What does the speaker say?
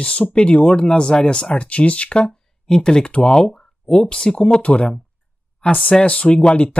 Superior nas áreas artística, intelectual ou psicomotora. Acesso igualitário.